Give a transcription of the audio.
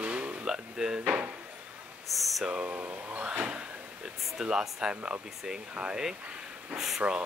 London. So it's the last time I'll be saying hi from.